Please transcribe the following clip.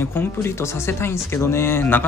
コンプリートさせたいんですけどね、なか